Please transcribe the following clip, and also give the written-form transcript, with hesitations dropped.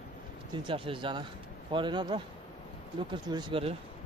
300-400 जना फरेनर र local tourist गरेर।